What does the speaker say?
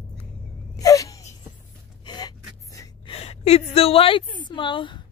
It's the white smile.